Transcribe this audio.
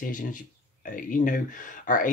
Decisions, you know, are